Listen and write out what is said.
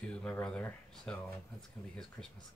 To my brother, so that's gonna be his Christmas.